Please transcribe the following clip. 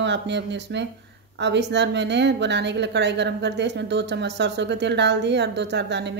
अपनी अपनी उसमें। अब इस बार मैंने बनाने के लिए कढ़ाई गरम कर दिया, इसमें 2 चम्मच सरसों के तेल डाल दिए और 2-4 दाने।